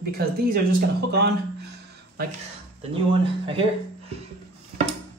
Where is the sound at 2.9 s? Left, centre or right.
Centre.